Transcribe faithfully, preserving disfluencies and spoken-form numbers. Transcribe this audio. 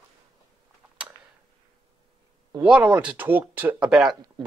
What I wanted to talk to about.